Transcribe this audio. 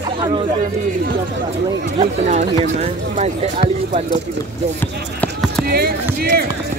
Bro, it's gonna be drinking out here, man. Man say alley-oop and don't even jump. Here.